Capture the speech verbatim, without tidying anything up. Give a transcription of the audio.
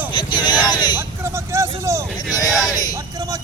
అక్రమ కేసులు, అక్రమ.